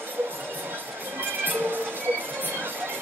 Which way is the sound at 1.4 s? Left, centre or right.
Right.